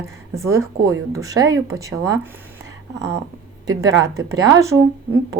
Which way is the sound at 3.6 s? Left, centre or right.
Centre.